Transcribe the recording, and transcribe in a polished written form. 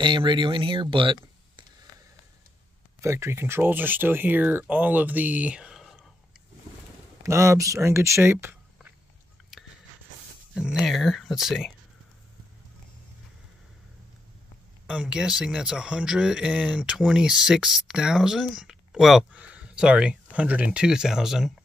AM radio in here, but factory controls are still here. All of the knobs are in good shape. And there, let's see. I'm guessing that's 126,000. Well, sorry, 102,000.